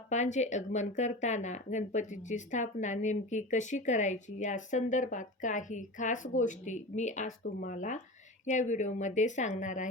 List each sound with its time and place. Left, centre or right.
0.1 s speech: left